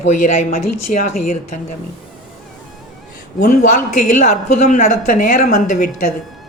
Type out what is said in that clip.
போகிறாய். மகிழ்ச்சியாக இரு தங்கமே. உன் வாழ்க்கையில் அற்புதம் நடத்த நேரம் வந்துவிட்டது.